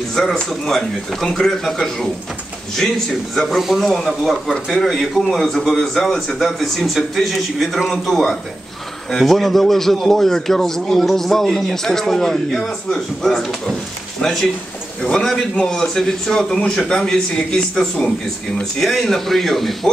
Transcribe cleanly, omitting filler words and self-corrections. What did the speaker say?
Зараз обманюєте. Конкретно кажу. Жінці запропонована була квартира, яку ми зобов'язалися дати 70 тисяч відремонтувати. Ви надали житло, яке у розваленому Ні, ні, состоянні. Я вас вислухав. Значить, вона відмовилася від цього, тому що там є якісь стосунки з кимось. Я її на прийомі.